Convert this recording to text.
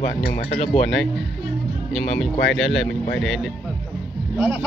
Bạn, nhưng mà rất là buồn đấy. Nhưng mà mình quay đấy là mình quay để.